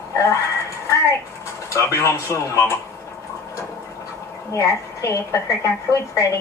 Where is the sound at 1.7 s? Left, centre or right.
Left.